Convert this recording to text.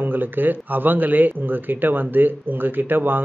அவங்களே உங்ககிட்ட வந்து உங்ககிட்ட வாங்க.